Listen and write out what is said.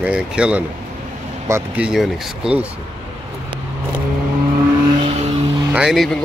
Man, killing them. About to give you an exclusive. I ain't even